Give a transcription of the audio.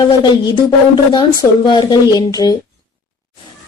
இது போன்றுதான் சொல்வார்கள் என்று.